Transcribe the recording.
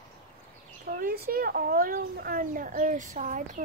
Can we see all of them on the other side?